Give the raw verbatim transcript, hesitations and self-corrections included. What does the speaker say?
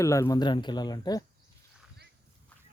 వెళ్ళాలి మందిరానికి వెళ్ళాలంటే.